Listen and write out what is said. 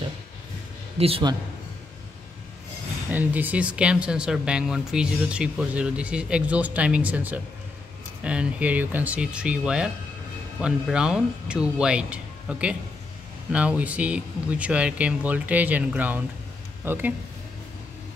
This one, and this is cam sensor bang 130340. This is exhaust timing sensor, and here you can see three wire, one brown, two white. Okay, now we see which wire came voltage and ground. Okay.